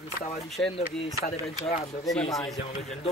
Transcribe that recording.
Mi stava dicendo che state peggiorando, come mai? Sì, stiamo peggiorando.